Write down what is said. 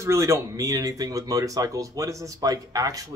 Really don't mean anything with motorcycles. What does this bike actually